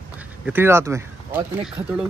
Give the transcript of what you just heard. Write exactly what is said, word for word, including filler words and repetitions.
इतनी रात में। और इतने खतड़ों।